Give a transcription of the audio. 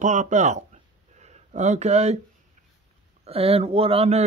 pop out. Okay. And what I